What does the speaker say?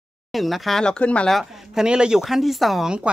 หนึ่งนะคะ เราขึ้นมาแล้วทีนี้เราอยู่ขั้นที่สองกว่า